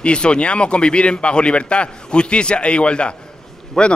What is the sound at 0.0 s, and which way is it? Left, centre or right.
Speech, left.